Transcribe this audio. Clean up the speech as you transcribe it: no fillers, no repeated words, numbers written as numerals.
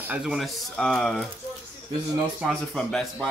I just want to, this is no sponsor from Best Buy.